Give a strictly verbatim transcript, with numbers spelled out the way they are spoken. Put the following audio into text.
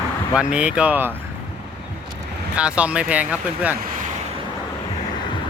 วันนี้ก็ ค่าซ่อมไม่แพงครับเพื่อนๆ